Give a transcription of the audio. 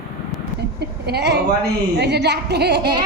ও বানি। ওই যে ডাকে।